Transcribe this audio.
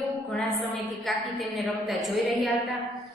ઘણા સમયથી કાકી તેમને રમતા જોઈ રહ્યા હતા.